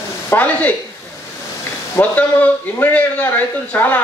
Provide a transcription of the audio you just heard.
Policy మొత్తము ఇమ్మీడియట్గా రైతులు చాలా.